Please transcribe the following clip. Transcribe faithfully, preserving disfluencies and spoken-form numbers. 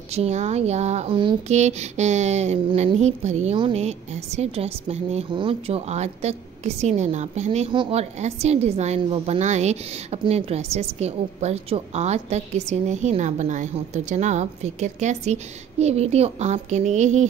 बच्चियाँ या उनके नन्ही परियों ने ऐसे ड्रेस पहने हों जो आज तक किसी ने ना पहने हों और ऐसे डिज़ाइन वो बनाएं अपने ड्रेसेस के ऊपर जो आज तक किसी ने ही ना बनाए हों। तो जनाब, फ़िक्र कैसी, ये वीडियो आपके लिए ही।